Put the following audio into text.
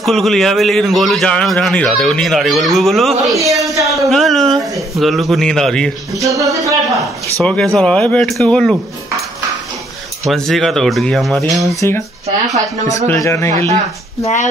School खुल गया अभी, लेकिन गोलू जा नहीं रहा था, वो नींद आ रही है। गोलू गोलू गोलू गोलू को नींद आ रही है। सो कैसा रहा है बैठ के गोलू? वंशी का तो उठ गया हमारी है, वंशी का स्कूल जाने के लिए। मैं।